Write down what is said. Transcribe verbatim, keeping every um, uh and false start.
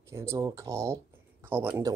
Cancel, call. Call button don't.